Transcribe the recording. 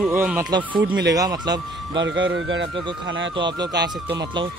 मतलब फूड मिलेगा, मतलब बर्गर वर्गर आप लोग को खाना है तो आप लोग आ सकते हो। मतलब।